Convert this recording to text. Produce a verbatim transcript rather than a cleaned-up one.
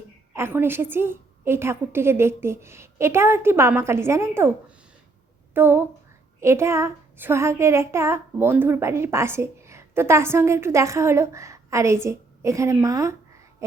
এখন এসেছি এই ঠাকুরটিকে দেখতে। এটাও একটি বামাকালী, জানেন তো। তো এটা সোহাগের একটা বন্ধুর বাড়ির পাশে, তো তার সঙ্গে একটু দেখা হলো। আর এই যে এখানে মা।